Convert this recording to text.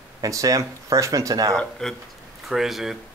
And Sam, freshman to now. Yeah, it's crazy.